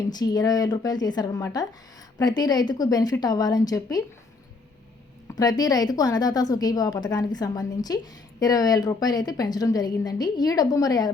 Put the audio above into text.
పెంచి 20,000 రూపాయలు చేశారనమాట. ప్రతి రైతుకు బెనిఫిట్ అవ్వాలని చెప్పి ప్రతి రైతుకు అన్నదాత సుఖీభవ పథకానికి సంబంధించి 20,000 రూపాయలు అయితే పెంచడం జరిగిందండి. ఈ డబ్బు మరి